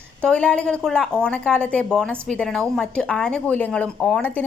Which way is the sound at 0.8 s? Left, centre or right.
Centre.